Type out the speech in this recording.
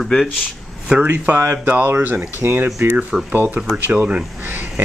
Bitch, $35 and a can of beer for both of her children.